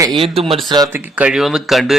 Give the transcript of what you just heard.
ഏത് മത്സരാർത്ഥിക്ക് കഴിയുമെന്ന് കണ്ടു.